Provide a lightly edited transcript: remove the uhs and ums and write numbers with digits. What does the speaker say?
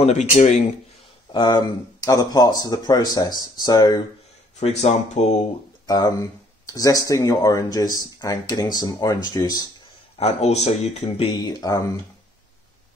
Want to be doing other parts of the process. So, for example, zesting your oranges and getting some orange juice. And also you can be